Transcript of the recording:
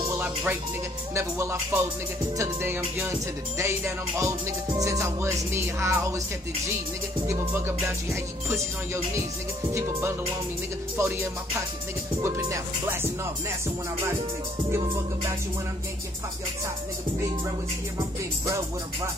Will I break, nigga? Never will I fold, nigga. Till the day I'm young, to the day that I'm old, nigga. Since I was knee high, I always kept it G, nigga. Give a fuck about you, how you pussies on your knees, nigga. Keep a bundle on me, nigga. 40 in my pocket, nigga. Whipping out, blasting off, NASA when I ride it, nigga. Give a fuck about you when I'm yanking, pop your top, nigga. Big bro is here, my big bro with a rock.